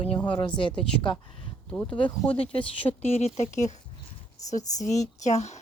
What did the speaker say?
У нього розеточка. Тут виходить ось 4 таких суцвіття.